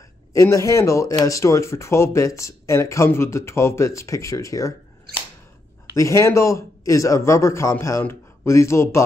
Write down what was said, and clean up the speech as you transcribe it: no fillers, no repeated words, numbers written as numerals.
In the handle, it has storage for 12 bits, and it comes with the 12 bits pictured here. The handle is a rubber compound with these little bumps.